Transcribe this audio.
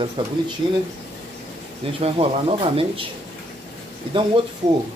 Vai ficar bonitinho, né? A gente vai enrolar novamente e dar um outro forro.